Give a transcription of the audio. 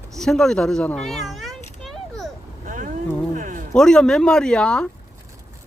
생각이 다르잖아. 친구. 오리가 몇 마리야?